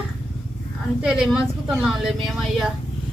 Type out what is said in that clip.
అంతేలే, మసుకుతున్నాంలే మేమయ్యా.